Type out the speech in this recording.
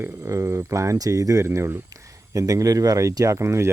Plan ചെയ്ത് വരുന്നേ ഉള്ളൂ. എന്തെങ്കിലും ഒരു വെറൈറ്റി ആക്കണമെന്ന്.